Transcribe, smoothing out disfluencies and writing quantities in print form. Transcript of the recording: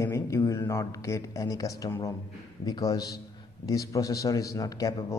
Gaming, you will not get any custom ROM because this processor is not capable.